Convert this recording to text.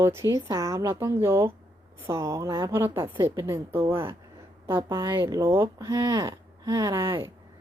ชี้3เราต้องยก2นะ เพราะเราตัดเศษเป็น1ตัว ต่อไปลบ5 5อะไร